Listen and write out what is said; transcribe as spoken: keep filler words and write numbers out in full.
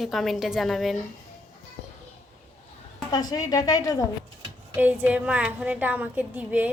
কমেন্টে জানাবেন। সেই ডাকাইটা যাবে। এই যে মা এখন এটা আমাকে দিবে।